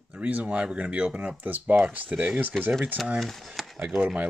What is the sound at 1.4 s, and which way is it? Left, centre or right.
Speech, right.